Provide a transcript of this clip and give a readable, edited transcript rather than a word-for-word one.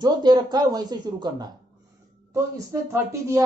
जो दे रखा है वहीं से शुरू करना है। तो इसने 30 दिया।